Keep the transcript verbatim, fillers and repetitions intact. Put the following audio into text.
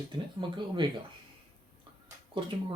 നമുക്ക് ഉപയോഗിക്കാം. കുറച്ചും.